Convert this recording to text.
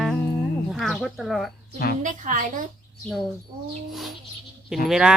หาคนตลอด กินได้ขายเลย โดย โอ้ เป็นเวลา